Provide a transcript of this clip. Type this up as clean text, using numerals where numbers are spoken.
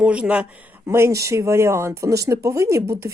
Можна менший варіант. Вони ж не повинні бути.